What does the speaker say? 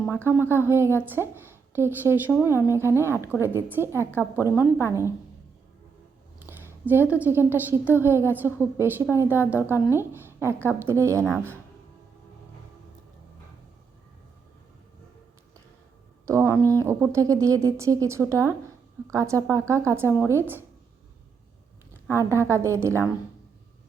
মাখা মাখা হয়ে গেছে। ঠিক সেই সময় আমি এখানে অ্যাড করে দিচ্ছি 1 কাপ পরিমাণ পানি। যেহেতু চিকেনটা সিদ্ধ হয়ে গেছে, খুব বেশি পানি দেওয়ার দরকার নেই, 1 কাপ দিলেই এনাফ। তো আমি উপর থেকে দিয়ে দিচ্ছি কিছুটা কাঁচা পাকা কাঁচামরিচ আর ঢাকা দিয়ে দিলাম।